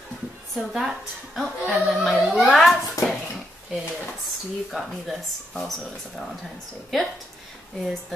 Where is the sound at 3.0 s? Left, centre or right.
Left.